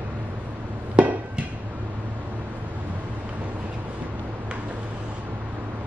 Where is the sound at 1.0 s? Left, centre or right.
Right.